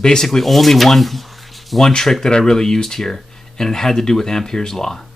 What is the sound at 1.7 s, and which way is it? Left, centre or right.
Speech, centre.